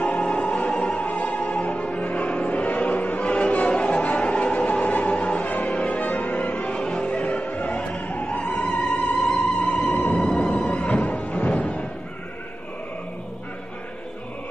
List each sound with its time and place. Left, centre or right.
0.0 s music: left
10.2 s music: centre